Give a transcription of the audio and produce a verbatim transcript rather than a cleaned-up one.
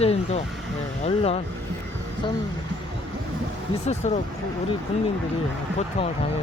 문재인도 예, 얼른 참 있을수록 우리 국민들이 고통을 당해.